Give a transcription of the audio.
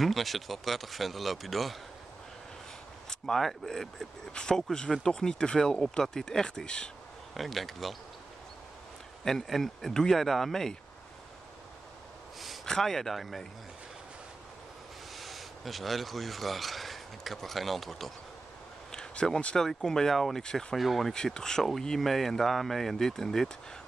En als je het wel prettig vindt, dan loop je door. Maar focussen we toch niet te veel op dat dit echt is? Ik denk het wel. En doe jij daar aan mee? Ga jij daarin mee? Nee. Dat is een hele goede vraag. Ik heb er geen antwoord op. Stel ik kom bij jou en ik zeg van joh, en ik zit toch zo hiermee en daarmee en dit en dit.